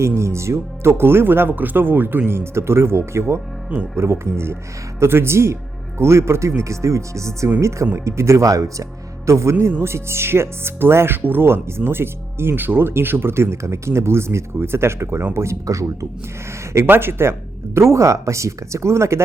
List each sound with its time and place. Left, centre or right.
0.2 s speech: right
15.6 s speech: right
16.7 s speech: right
17.7 s speech: right